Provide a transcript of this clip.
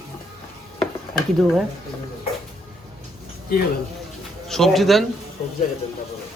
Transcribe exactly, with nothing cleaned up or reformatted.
আর কি দেবো ভাই? কি হবে? সবজি দেন। সবজি আগে দেন তারপরে।